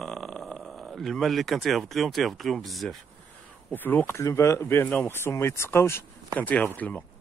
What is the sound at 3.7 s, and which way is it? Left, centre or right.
Speech, left.